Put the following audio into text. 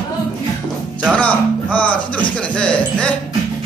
자, 하나, 하나, 힘들어 죽겠네. 셋, 넷.